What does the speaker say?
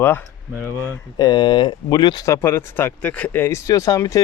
Merhaba. Bluetooth aparatı taktık. İstiyorsan bir